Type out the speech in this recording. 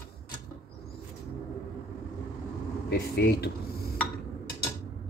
Perfeito.